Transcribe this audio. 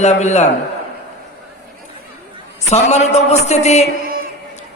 বিল্লাহ। সম্মানিত উপস্থিতি।